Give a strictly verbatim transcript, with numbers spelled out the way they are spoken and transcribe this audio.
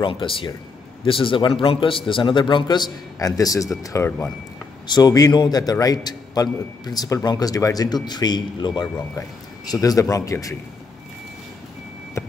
Bronchus here. This is the one bronchus, this is another bronchus, and this is the third one. So we know that the right principal bronchus divides into three lobar bronchi. So this is the bronchial tree. The